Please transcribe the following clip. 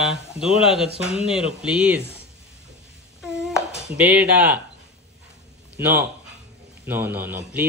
ಧೂಳಾಗತ್, ಸುಮ್ಮನೆ ಇರು ಪ್ಲೀಸ್. ಬೇಡ, no no no no please.